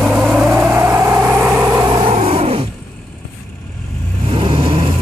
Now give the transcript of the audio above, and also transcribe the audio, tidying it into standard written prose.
(no speech)